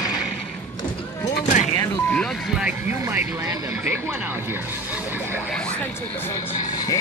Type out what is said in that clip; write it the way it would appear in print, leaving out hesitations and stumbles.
Pull the handle. Looks like you might land a big one out here.